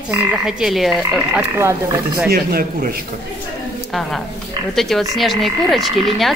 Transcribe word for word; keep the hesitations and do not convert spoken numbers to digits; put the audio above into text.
Не захотели откладывать. Это снежная курочка. Ага. Вот эти вот снежные курочки ленятся.